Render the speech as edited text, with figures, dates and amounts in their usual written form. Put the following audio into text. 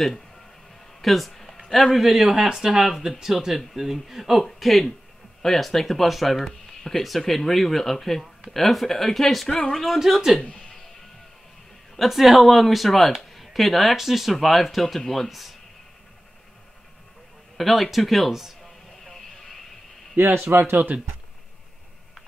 Because every video has to have the tilted thing. Oh, Caden. Oh yes, thank the bus driver. Okay, so Caden, ready? Real okay. Okay, screw it, we're going tilted. Let's see how long we survive. Caden, I actually survived tilted once. I got like 2 kills. Yeah, I survived tilted.